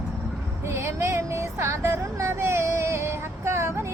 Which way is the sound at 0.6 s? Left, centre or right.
Right.